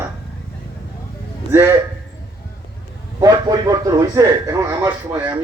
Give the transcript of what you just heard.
যে পট পরিবর্তন হয়েছে, এখন আমার সময় আমি।